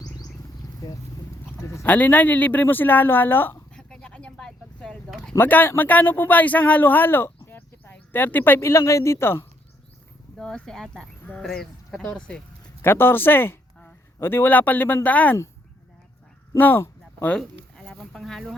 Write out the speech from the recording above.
Alina, lilibre mo sila halo-halo? Kanya-kanyang bayad pag sweldo. Magkano po ba isang halo-halo? 35. 35. Ilang kayo dito? 12 ata. 12. 3, 14. 14. O di wala pa 500. Wala pa. No. O, Wala pang panghalo.